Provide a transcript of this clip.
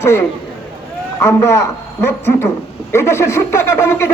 আমরা লজ্জিত। এই দেশের শিক্ষা কাঠামোকে।